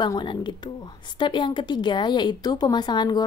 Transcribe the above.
Bangunan gitu. Step yang ketiga yaitu pemasangan.